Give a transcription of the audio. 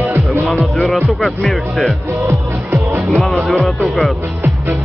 Mano dviratukas mirksi. Mano dviratukas.